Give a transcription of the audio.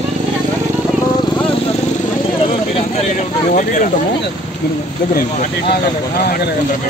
మేము అటు ఇటు ఉంటాము, మీరు దగ్గర.